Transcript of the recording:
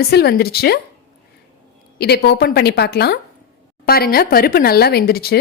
Whistle வந்துருச்சு. இதை இப்போ ஓப்பன் பண்ணி பார்க்கலாம். பாருங்க, பருப்பு நல்லா வெந்துருச்சு.